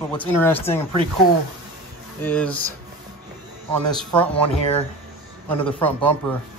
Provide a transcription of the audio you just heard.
But what's interesting and pretty cool is on this front one here, under the front bumper,